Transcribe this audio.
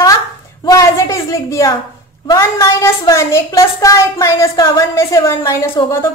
वो as it is लिख दिया। 1 माइनस 1, एक प्लस का एक माइनस का, 1 में से 1 माइनस होगा तो।